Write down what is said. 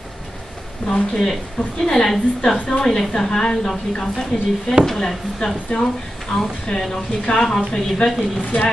Donc, pour ce qui est de la distorsion électorale, donc les constats que j'ai faits sur la distorsion entre donc l'écart entre les votes et les sièges.